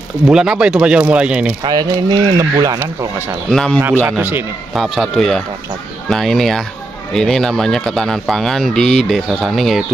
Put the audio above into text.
Bulan apa itu Pak Jarwo mulainya ini? Kayaknya ini 6 bulanan kalau nggak salah. 6 bulanan. Satu sih ini. Tahap 1 ya. Tahap 1. Nah ini ya, ini namanya ketahanan pangan di Desa Saning, yaitu